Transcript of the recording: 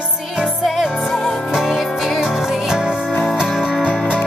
She said, take me if you please.